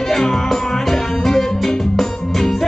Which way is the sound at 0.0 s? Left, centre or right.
Centre.